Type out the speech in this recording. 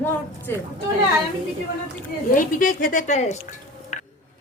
উঠছে। চলে আয়, আমি পিঠে বানাচ্ছি, খেয়ে এই পিঠে খেতে টেস্ট।